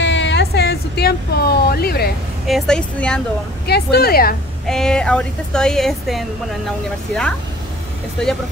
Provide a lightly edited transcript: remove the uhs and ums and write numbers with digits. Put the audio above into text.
Hace en su tiempo libre? Estoy estudiando. ¿Qué estudia? Bueno, ahorita estoy en la universidad. Estoy de